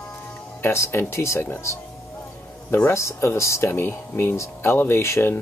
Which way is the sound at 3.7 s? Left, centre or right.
Left.